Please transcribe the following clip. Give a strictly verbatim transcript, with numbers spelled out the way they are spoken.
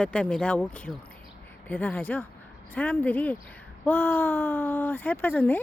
였답니다. 오 킬로그램. 대단하죠? 사람들이 와, 살 빠졌네?